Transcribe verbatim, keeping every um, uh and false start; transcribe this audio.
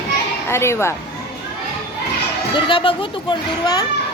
अरे वा. दुर्गा, बघू तू कोण? दुर्वा.